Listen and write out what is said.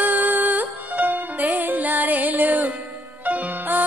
တဲလာတယ်လို့။